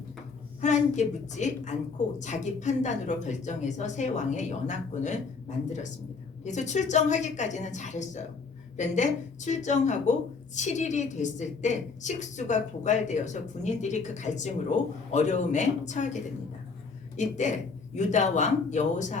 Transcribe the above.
하나님께 묻지 않고 자기 판단으로 결정해서 세 왕의 연합군을 만들었습니다. 그래서 출정하기까지는 잘했어요. 그런데 출정하고 7일이 됐을 때 식수가 고갈되어서 군인들이 그 갈증으로 어려움에 처하게 됩니다. 이때 유다 왕 여호사.